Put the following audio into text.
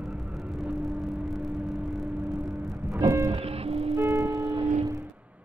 (no speech)